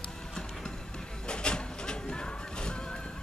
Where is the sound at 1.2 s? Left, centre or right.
Left.